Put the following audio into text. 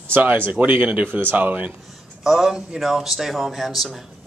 So Isaac, what are you going to do for this Halloween? You know, stay home, hand some